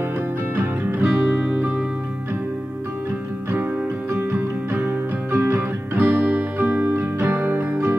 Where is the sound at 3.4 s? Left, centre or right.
Right.